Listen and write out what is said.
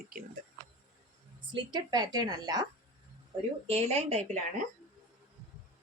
ഇരിക്കുന്നത്. Slitted pattern അല്ല, ഒരു എ ലൈൻ ടൈപ്പിലാണ്.